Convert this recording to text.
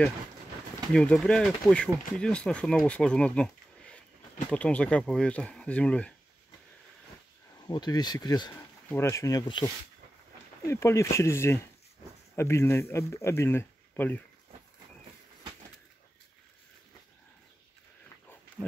Я не удобряю почву. Единственное, что навоз ложу на дно. И потом закапываю это землей. Вот и весь секрет выращивания огурцов. И полив через день. Обильный, обильный полив.